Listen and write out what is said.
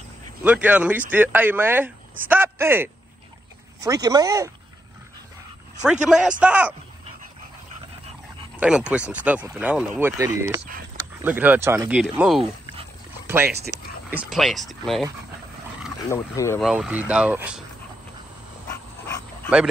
Look at him. He still, hey, man, stop that. Freaky man. Freaky man, stop. They done put some stuff up and I don't know what that is. Look at her trying to get it. Move. Plastic. It's plastic, man. You know what the hell wrong with these dogs. Maybe.